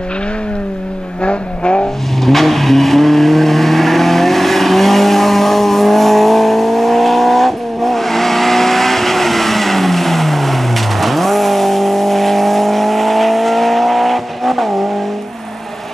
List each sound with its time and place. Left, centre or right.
1.2 s vehicle: left
2.2 s vehicle: centre